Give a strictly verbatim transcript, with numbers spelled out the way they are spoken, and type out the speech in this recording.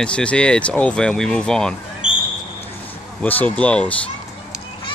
Here, it's over and we move on. Whistle blows.